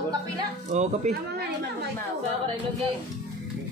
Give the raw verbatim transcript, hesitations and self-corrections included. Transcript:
Kape na. Oh, kape.